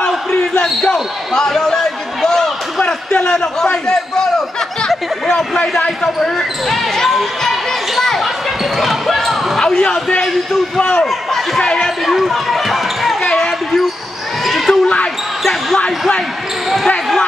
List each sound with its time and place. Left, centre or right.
0.0 s basketball bounce: centre
1.3 s a sound: centre
2.8 s a man's voice: left; by 9.4 s centre
9.6 s speech: centre
11.6 s a sound: centre
12.1 s speech: centre
13.2 s basketball bounce: centre
14.4 s basketball bounce: centre